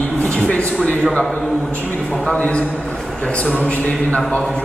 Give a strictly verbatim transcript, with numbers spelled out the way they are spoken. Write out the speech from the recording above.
O que te fez escolher jogar pelo time do Fortaleza, já que seu nome esteve na pauta de